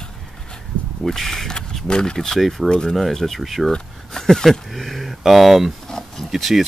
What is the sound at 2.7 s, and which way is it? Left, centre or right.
Speech, centre.